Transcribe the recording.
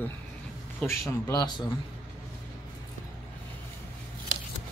Push some blossom.